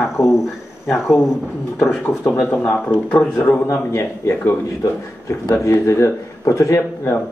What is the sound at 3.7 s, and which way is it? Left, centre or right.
Speech, left.